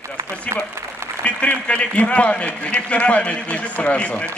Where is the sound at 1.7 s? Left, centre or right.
Left.